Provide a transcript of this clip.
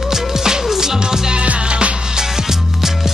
Slow down.